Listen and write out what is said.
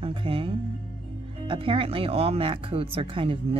Okay. Apparently all matte coats are kind of